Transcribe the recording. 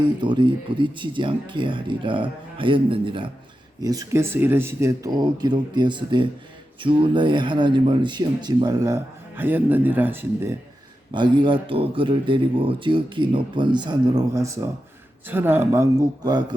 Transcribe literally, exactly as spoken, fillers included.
돌이 부딪히지 않게 하리라 하였느니라. 예수께서 이르시되 또 기록되었으되 주 너의 하나님을 시험치 말라 하였느니라 하신대 마귀가 또 그를 데리고 지극히 높은 산으로 가서 천하 만국과 그